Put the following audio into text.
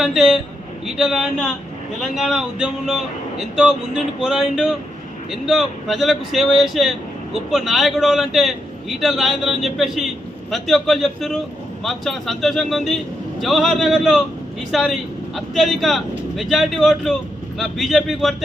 అంటే ఈటల రాజేందర్ తెలంగాణ ఉద్యమంలో ఎంతో ముందుండి పోరాడిండు, ఎంతో ప్రజలకు సేవ చేసే గొప్ప నాయకుడు అంటే ఈటల రాజేందర్ అని చెప్పేసి ప్రతి ఒక్కరు చెప్తున్నారు. మాకు చాలా సంతోషంగా ఉంది. జవహర్ నగర్లో ఈసారి అత్యధిక మెజారిటీ ఓట్లు మా బీజేపీకి పడితే.